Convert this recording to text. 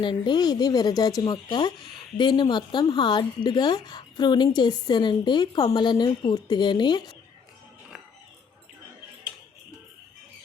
అండి. ఇది విరజాజి మొక్క. దీన్ని మొత్తం హార్డ్గా ప్రూనింగ్ చేస్తానండి, కొమ్మలనేవి పూర్తిగాని.